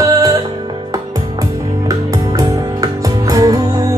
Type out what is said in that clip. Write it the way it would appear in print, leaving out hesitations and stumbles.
(no speech)